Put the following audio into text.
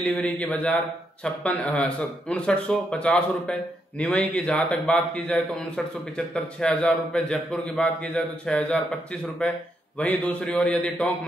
Delivery के बाजार 5950 रुपए। निवई की जहां तक बात की जाए तो 5975 6000 रुपए। जयपुर की बात की जाए तो 6025 रुपए। वहीं दूसरी ओर यदि टोंक।